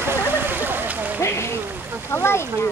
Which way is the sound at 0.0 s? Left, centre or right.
Right.